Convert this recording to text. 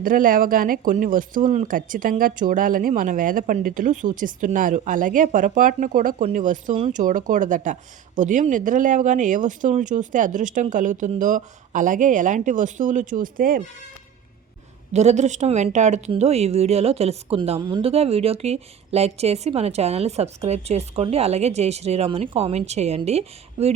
నిద్ర లేవగానే కొన్ని వస్తువులను ఖచ్చితంగా చూడాలని మన వేద పండితులు సూచిస్తున్నారు. అలాగే పొరపాటున కూడా కొన్ని వస్తువులను చూడకూడదట. ఉదయం నిద్ర లేవగానే ఏ వస్తువులను చూస్తే అదృష్టం కలుగుతుందో, అలాగే ఎలాంటి వస్తువులు చూస్తే దురదృష్టం వెంటాడుతుందో ఈ వీడియోలో తెలుసుకుందాం. ముందుగా వీడియోకి లైక్ చేసి మన ఛానల్ని సబ్స్క్రైబ్ చేసుకోండి. అలాగే జై శ్రీరామ్ అని కామెంట్ చేయండి.